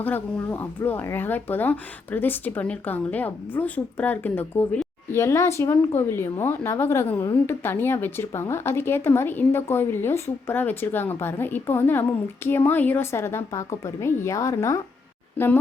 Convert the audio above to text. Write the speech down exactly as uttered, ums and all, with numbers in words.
நவகிரகங்களும் அவ்வளோ அழகாக இப்போ தான் பிரதிஷ்டை பண்ணியிருக்காங்களே, அவ்வளோ சூப்பராக இருக்குது இந்த கோவில். எல்லா சிவன் கோவில்லையுமோ நவகிரகங்களுன்ட்டு தனியாக வச்சுருப்பாங்க. அதுக்கேற்ற மாதிரி இந்த கோவில்லையும் சூப்பராக வச்சுருக்காங்க பாருங்கள். இப்போ வந்து நம்ம முக்கியமாக ஹீரோ சாரை தான் பார்க்க போகிறோமே. யாருன்னா நம்ம.